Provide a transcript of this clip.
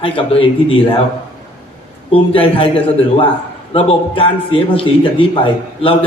ให้กับตัวเองที่ดีแล้ว ภูมิใจไทยจะเสนอว่า ระบบการเสียภาษีจากนี้ไปเราจะ